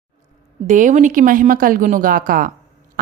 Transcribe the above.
దేవునికి మహిమ కల్గునుగాక.